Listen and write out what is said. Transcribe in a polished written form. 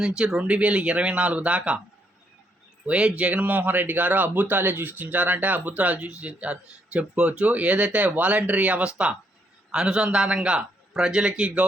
నుంచి 2024 దాకా వైఎస్ జగన్మోహన్ రెడ్డి గారు అద్భుతాలే సృష్టించారంటే అద్భుతాలు సృష్టించారు చెప్పుకోవచ్చు. ఏదైతే వాలంటరీ వ్యవస్థ అనుసంధానంగా ప్రజలకి.